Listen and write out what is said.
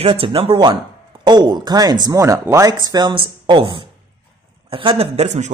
Adjective number one، all kinds. Mona likes films of. أخذنا في الدرس من شوية.